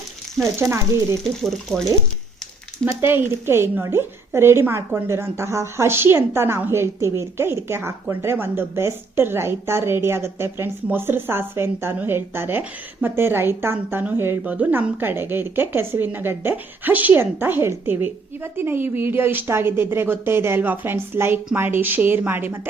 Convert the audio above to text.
ಚೆನ್ನಾಗಿ ಈ ರೀತಿ ಹುರ್ಕೊಳ್ಳಿ. ಮತ್ತು ಇದಕ್ಕೆ ಈಗ ನೋಡಿ, ರೆಡಿ ಮಾಡ್ಕೊಂಡಿರೋಂತಹ ಹಸಿ ಅಂತ ನಾವು ಹೇಳ್ತೀವಿ ಇದಕ್ಕೆ. ಹಾಕ್ಕೊಂಡ್ರೆ ಒಂದು ಬೆಸ್ಟ್ ರೈತ ರೆಡಿ ಆಗುತ್ತೆ ಫ್ರೆಂಡ್ಸ್. ಮೊಸರು ಸಾಸಿವೆ ಅಂತಾನು ಹೇಳ್ತಾರೆ, ಮತ್ತು ರೈತ ಅಂತಾನು ಹೇಳ್ಬೋದು. ನಮ್ಮ ಕಡೆಗೆ ಇದಕ್ಕೆ ಕೆಸುವಿನ ಗಡ್ಡೆ ಹಸಿ ಅಂತ ಹೇಳ್ತೀವಿ. ಇವತ್ತಿನ ಈ ವಿಡಿಯೋ ಇಷ್ಟ ಆಗಿದ್ದಿದ್ರೆ ಗೊತ್ತೇ ಇದೆ ಅಲ್ವಾ ಫ್ರೆಂಡ್ಸ್, ಲೈಕ್ ಮಾಡಿ, ಶೇರ್ ಮಾಡಿ ಮತ್ತು.